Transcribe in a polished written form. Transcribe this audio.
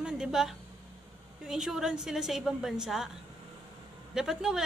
'Di ba? Yung insurance nila sa ibang bansa. Dapat nga wala.